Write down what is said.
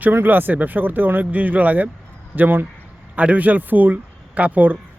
ইনস্ট্রুমেন্টগুলো আছে, ব্যবসা করতে অনেক জিনিসগুলো লাগে, যেমন আর্টিফিশিয়াল ফুল, কাপড়।